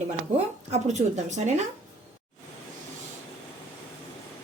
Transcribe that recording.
మనకు, అప్పుడు చూద్దాం, సరేనా?